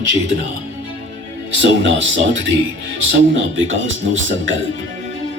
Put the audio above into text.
ચેતના, સૌના સાથથી સૌના વિકાસનો સંકલ્પ.